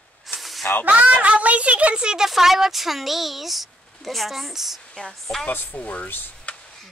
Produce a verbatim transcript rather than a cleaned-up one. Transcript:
How about that? Mom, at least you can see the fireworks from these distance. Yes. Yes. Plus fours.